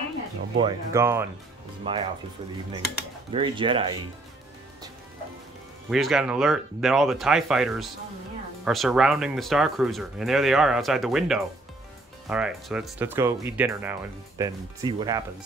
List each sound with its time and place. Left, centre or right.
0.6 s speech: centre
1.9 s speech: right
3.3 s speech: right
5.9 s speech: centre